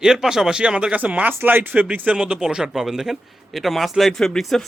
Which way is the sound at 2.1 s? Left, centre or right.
Centre.